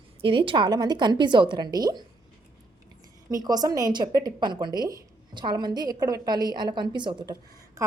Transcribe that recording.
ఇది చాలామంది కన్ఫ్యూజ్ అవుతారండి. మీకోసం నేను చెప్పే టిప్ అనుకోండి. చాలామంది ఎక్కడ పెట్టాలి అలా కన్ఫ్యూజ్ అవుతుంటారు.